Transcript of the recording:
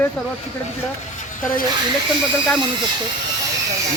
सर्व तिकडे तिकडं. तर इलेक्शनबद्दल काय म्हणू शकतो?